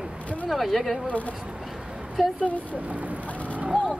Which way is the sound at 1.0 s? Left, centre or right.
Left.